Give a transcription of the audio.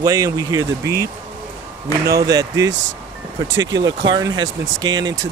Way and we hear the beep, we know that this particular carton has been scanned into